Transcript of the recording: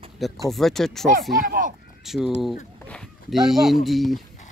The coveted trophy to the Yendi.